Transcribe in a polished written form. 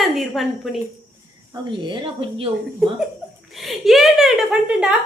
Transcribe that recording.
ನೀರು ಪನ್ಪುನಿ. ಅವು ಏಲ ಕೊಂಜವು. ಏನಾಂಡ ಪಂಟಂಡ.